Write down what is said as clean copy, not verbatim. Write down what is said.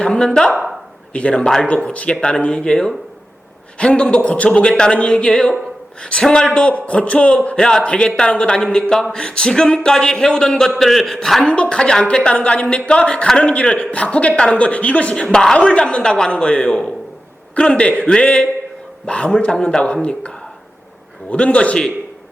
잡는다? 이제는 말도 고치겠다는 얘기예요. 행동도 고쳐보겠다는 얘기예요. 생활도 고쳐야 되겠다는 것 아닙니까? 지금까지 해오던 것들을 반복하지 않겠다는 거 아닙니까? 가는 길을 바꾸겠다는 것, 이것이 마음을 잡는다고 하는 거예요. 그런데 왜 마음을 잡는다고 합니까? 모든 것이